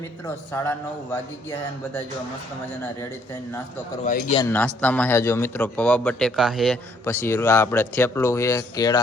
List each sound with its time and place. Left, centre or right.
0.5 s a man's voice: centre
4.0 s speech: left
4.4 s a man's voice: centre